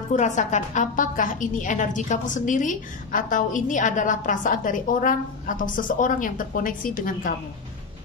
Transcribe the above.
Aku rasakan apakah ini energi kamu sendiri atau ini adalah perasaan dari orang atau seseorang yang terkoneksi dengan kamu.